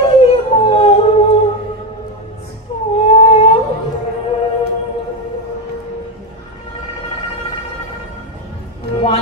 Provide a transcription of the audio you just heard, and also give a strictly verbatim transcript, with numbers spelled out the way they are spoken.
無。